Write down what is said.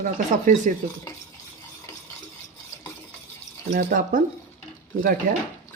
बघा कसा फेस येतो तो. आणि आता आपण गाठ्या.